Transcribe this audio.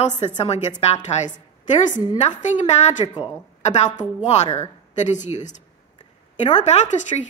Else that someone gets baptized, there's nothing magical about the water that is used. In our baptistry